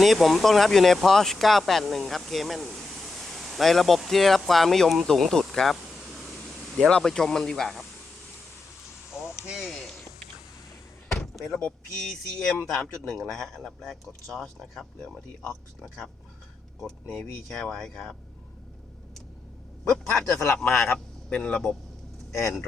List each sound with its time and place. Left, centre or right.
0.0 s speech: centre
6.7 s speech: centre
9.5 s speech: centre
11.1 s door: centre
11.6 s speech: centre
15.0 s speech: centre
17.1 s speech: centre
19.9 s speech: centre
20.2 s speech: left
20.6 s speech: centre